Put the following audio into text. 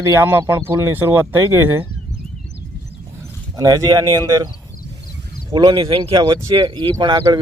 આમાં પણ ફૂલની શરૂઆત થઈ ગઈ છે અને હજી આની અંદર ફૂલોની સંખ્યા વધશે, એ પણ આગળ.